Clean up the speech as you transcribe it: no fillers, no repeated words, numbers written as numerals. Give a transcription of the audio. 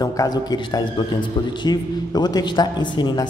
Então, caso eu queira estar desbloqueando o dispositivo, eu vou ter que estar inserindo a